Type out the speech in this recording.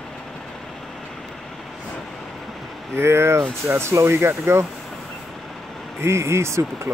Yeah, see how slow he got to go? He's super close.